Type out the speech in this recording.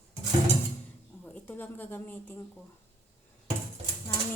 Oh, ito lang gagamitin ko. Nami.